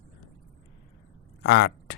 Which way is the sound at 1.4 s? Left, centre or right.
Left.